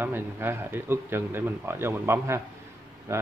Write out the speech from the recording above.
Mình có thể ước chừng để mình bỏ vô mình bấm ha.